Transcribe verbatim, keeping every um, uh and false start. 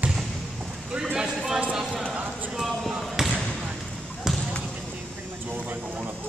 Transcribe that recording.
Like the first option, option, offense that you run. And you can do pretty much anything Go with like a one up.